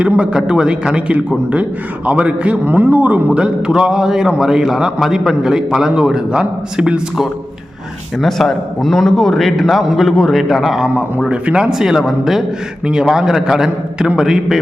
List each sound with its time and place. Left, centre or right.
0.0 s a man's voice: centre
2.6 s speech: right
3.7 s a man's voice: centre
8.2 s a man's voice: centre
11.3 s a man's voice: centre
11.7 s a man's voice: centre